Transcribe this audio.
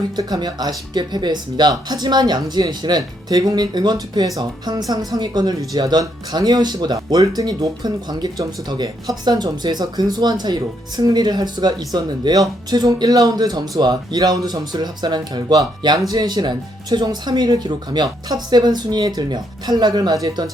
획득하며 아쉽게 패배했습니다. 하지만 양지은 씨는 대국민 응원투표에서 항상 상위권을 유지하던 강혜연 씨보다 월등히 높은 관객 점수 덕에 합산 점수에서 근소한 차이로 승리를 할 수가 있었는데요. 최종 1라운드 점수와 2라운드 점수를 합산한 결과 양지은 씨는 최종 3위를 기록하며 탑7 순위에 들며 탈락을 맞이했던.